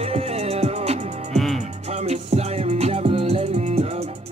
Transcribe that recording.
Promise I am never letting up.